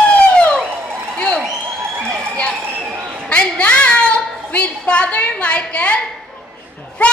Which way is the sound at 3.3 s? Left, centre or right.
Left.